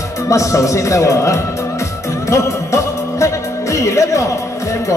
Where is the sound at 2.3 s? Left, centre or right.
Left.